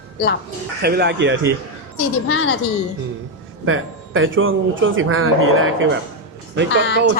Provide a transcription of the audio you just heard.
หลับ ใช้เวลากี่นาที 45 นาที อืมแต่ช่วง15 นาทีแรกคือแบบเฮ้ยก็โอ